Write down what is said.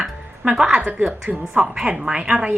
มันก็อาจจะเกือบถึง 2 แผ่นไหมอะไร